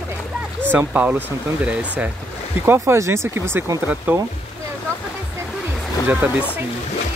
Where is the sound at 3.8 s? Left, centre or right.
Right.